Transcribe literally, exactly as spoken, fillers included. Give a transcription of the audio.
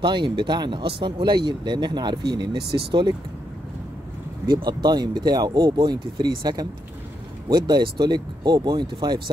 Time بتاعنا أصلا قليل، لأن إحنا عارفين ان ال systolic بيبقى ال time بتاعه صفر فاصلة تلاتة second وال diastolic صفر فاصلة خمسة.